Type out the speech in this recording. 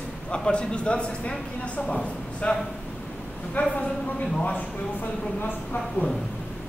A partir dos dados que vocês têm aqui nessa base, tá certo? Eu quero fazer um prognóstico, eu vou fazer um prognóstico para quando?